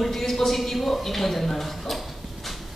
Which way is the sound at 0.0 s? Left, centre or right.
Centre.